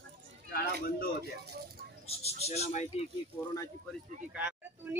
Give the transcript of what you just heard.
शाळा बंद होत्या. आपल्याला माहिती आहे की कोरोनाची परिस्थिती काय.